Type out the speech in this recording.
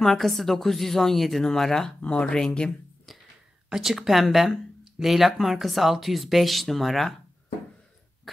Markası 917 numara mor rengim. Açık pembem. Leylak markası 605 numara.